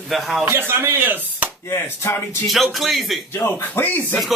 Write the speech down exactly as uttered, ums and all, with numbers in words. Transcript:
The house. Yes, I'm is. Yes, Tommy T. Joe Cleasy. Joe Cleasy. Let's go.